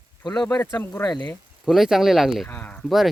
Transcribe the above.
फुलं बरेच चमकू राहिले. फुलंही चांगले लागले. हा. बरं.